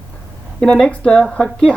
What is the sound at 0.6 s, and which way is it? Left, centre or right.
Speech, centre.